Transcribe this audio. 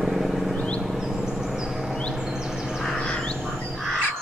(no speech)